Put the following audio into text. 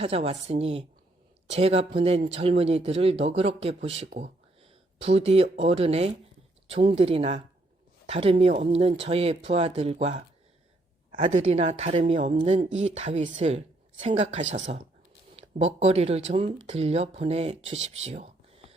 찾아왔으니 제가 보낸 젊은이들을 너그럽게 보시고 부디 어른의 종들이나 다름이 없는 저의 부하들과 아들이나 다름이 없는 이 다윗을 생각하셔서 먹거리를 좀 들려 보내 주십시오.